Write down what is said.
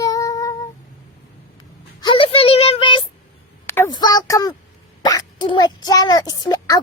Hello family members, and welcome back to my channel. It's me.